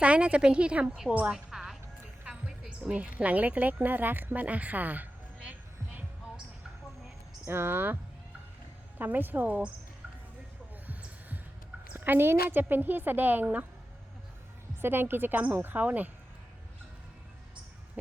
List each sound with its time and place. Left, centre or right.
0.0 s a woman's voice: centre
1.3 s music: centre
2.2 s a woman's voice: centre
7.4 s a woman's voice: right
9.0 s a woman's voice: right
11.9 s a woman's voice: right
14.8 s a woman's voice: right